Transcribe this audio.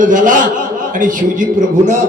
झाला आणि शिवजी प्रभून.